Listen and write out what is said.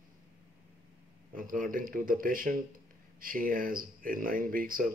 According to the patient, she has a 9 weeks of